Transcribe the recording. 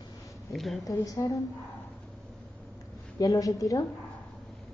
¿Y lo autorizaron? ¿Ya lo retiró?